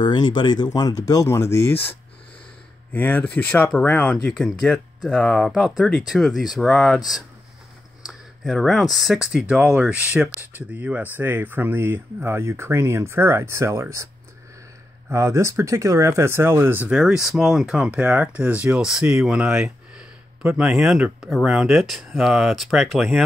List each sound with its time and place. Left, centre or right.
0.0 s speech: left; by 4.3 s centre
4.3 s speech: centre
8.1 s speech: centre; by 14.0 s right
15.0 s speech: right
16.9 s speech: centre
18.8 s speech: centre